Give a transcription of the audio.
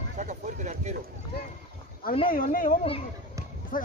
Saca fuerte el arquero. Al medio, vamos.